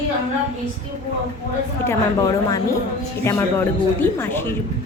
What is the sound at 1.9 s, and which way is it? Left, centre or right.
Speech, centre.